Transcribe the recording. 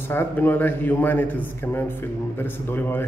ساعات بنقول عليها humanities كمان في المدارس الدولية بنقول عليها.